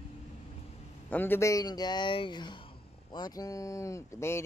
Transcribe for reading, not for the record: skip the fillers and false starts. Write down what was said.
I'm debating, guys. Watching, debating.